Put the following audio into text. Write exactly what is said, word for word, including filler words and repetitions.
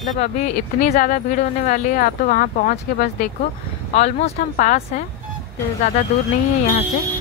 मतलब अभी इतनी ज़्यादा भीड़ होने वाली है, आप तो वहाँ पहुँच के बस देखो। ऑलमोस्ट हम पास हैं, तो ज़्यादा दूर नहीं है यहाँ से।